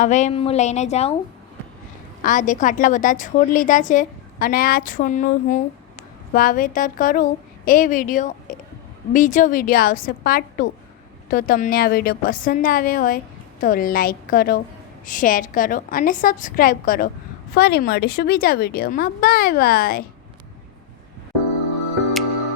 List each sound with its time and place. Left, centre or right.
0.0 s a woman's voice: left
2.2 s a woman's voice: left